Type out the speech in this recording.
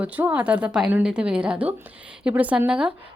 ఆ తర్వాత పైనుండి అయితే వేయరాదు. ఇప్పుడు సన్నగా.